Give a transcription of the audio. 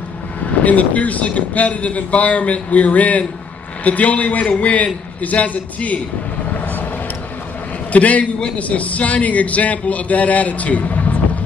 In the fiercely competitive environment we are in, that the only way to win is as a team. Today we witness a shining example of that attitude.